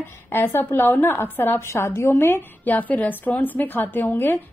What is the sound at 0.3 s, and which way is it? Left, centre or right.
A woman's voice, left.